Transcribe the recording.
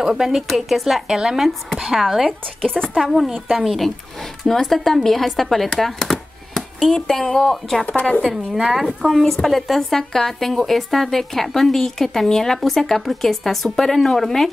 Urban Decay, que es la Elements Palette, que esta está bonita, miren. No está tan vieja esta paleta. Y tengo ya para terminar con mis paletas de acá, tengo esta de Kat Von D, que también la puse acá porque está súper enorme.